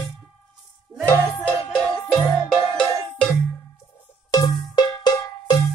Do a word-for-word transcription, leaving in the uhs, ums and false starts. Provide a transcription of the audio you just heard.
Lese que se.